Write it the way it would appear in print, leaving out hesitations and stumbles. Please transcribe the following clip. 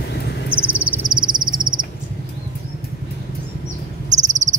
(no speech)